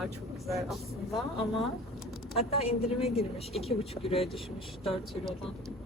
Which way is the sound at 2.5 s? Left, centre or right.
Left.